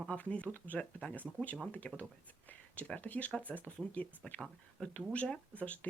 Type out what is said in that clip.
А в книзі тут вже питання смаку, чи вам таке подобається. Четверта фішка — це стосунки з батьками. Дуже завжди.